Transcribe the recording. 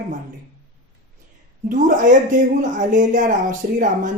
मारले. दूर अयोध्येहून आलेल्या श्रीरामांनी.